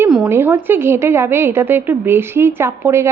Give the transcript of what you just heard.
মনে হচ্ছে ঘেঁটে যাবে, এটা তো একটু বেশি চাপ পড়ে গেল।